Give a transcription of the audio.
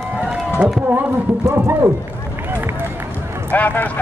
That 400's a tough race.